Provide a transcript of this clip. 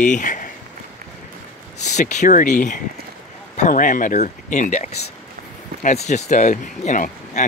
Security parameter index. That's just a, you know,